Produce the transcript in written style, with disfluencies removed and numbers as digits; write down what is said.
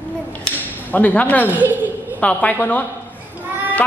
ป.1/1ต่อไปคนโน้น